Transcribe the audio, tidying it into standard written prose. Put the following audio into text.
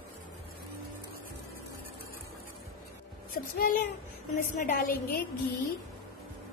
सबसे पहले हम इसमें डालेंगे घी।